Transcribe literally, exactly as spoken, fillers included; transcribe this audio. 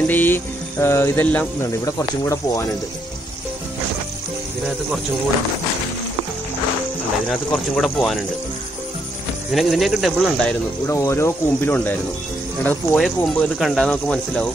ഈ ഇതെല്ലാം ഉണ്ട്. ഇവിടെ കുറച്ചും കൂടെ പോകാനുണ്ട്. ഇതിനകത്ത് കുറച്ചും കൂടെ ഉണ്ട്, ഇതിനകത്ത് കുറച്ചും കൂടെ പോകാനുണ്ട്. ഇതിനെ ഇതിന്റെയൊക്കെ ഡബിൾ ഉണ്ടായിരുന്നു. ഇവിടെ ഓരോ കൂമ്പിലും ഉണ്ടായിരുന്നു. അത് പോയ കൂമ്പ് ഇത് കണ്ടാൽ നമുക്ക് മനസ്സിലാവും.